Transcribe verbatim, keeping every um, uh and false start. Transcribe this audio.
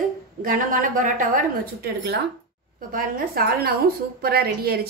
கனமான பரோட்டாவாக நம்ம சுட்டு எடுக்கலாம். இப்போ பாருங்கள், சால்னாவும் சூப்பராக ரெடி ஆயிடுச்சு.